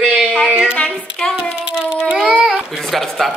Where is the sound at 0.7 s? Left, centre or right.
Left.